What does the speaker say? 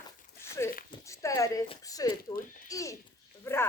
3, 4, przytul i wrac.